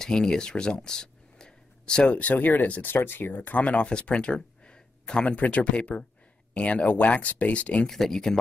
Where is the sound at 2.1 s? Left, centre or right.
Left.